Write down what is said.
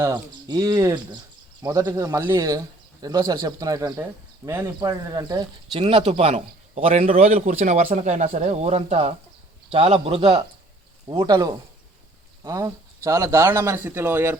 ఈ మొదటి మళ్ళీ రెండోసారి చెప్తున్నా ఏంటంటే మెయిన్ ఇంపార్టెంట్ ఏంటంటే చిన్న తుఫాను ఒక 2 రోజులు కురిసిన వర్షానికైనా సరే ఊరంతా చాలా బురద ఊటలు చాలా దారుణమైన స్థితిలో.